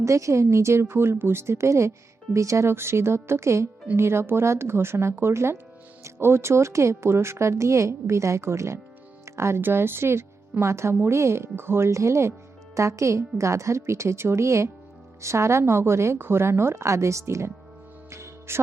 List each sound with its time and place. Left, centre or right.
0.0 s a woman's voice: right
18.1 s music: right